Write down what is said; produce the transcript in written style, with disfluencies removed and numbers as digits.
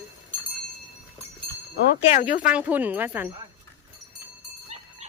โอ้แก้วอยู่ฟังพุ่นว่าสัน